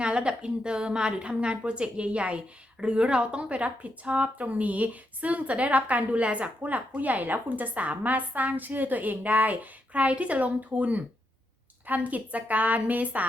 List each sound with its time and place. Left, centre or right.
0.0 s a woman's voice: right